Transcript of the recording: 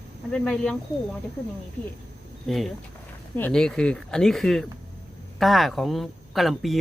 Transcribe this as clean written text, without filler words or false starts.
มันเป็นใบเลี้ยงคู่มันจะขึ้นอย่างนี้พี่ นี่ อันนี้คือ ก้าของกะหล่ำปี